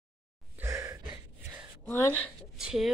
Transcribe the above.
1, 2.